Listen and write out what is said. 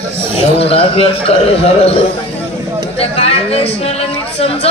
एवढा बेकार आहे साला तो. त्या काय कृष्णाला नीट समज.